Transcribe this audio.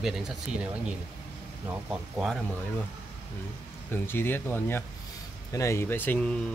Biệt đến sắt xi này bác nhìn này, nó còn quá là mới luôn. Ừ, từng chi tiết luôn nhá. Cái này thì vệ sinh.